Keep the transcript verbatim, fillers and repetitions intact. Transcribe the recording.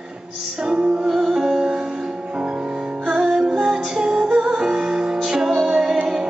So I'm led to the joy.